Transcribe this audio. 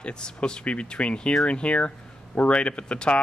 It's supposed to be between here and here. We're right up at the top.